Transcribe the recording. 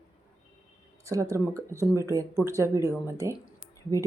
चला तर मग अजून भेटूयात पुढच्या व्हिडिओमध्ये. व्हिडिओ.